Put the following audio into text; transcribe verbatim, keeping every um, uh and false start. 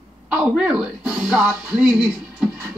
Oh, really? God, please.